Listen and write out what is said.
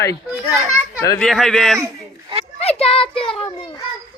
তাহলে বিয়ে খাইবেন।